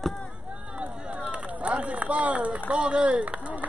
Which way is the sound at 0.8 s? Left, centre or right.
Right.